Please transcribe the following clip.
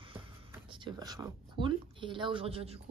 C'était vachement cool. Et là aujourd'hui du coup.